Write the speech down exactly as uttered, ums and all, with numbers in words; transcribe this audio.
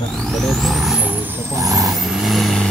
But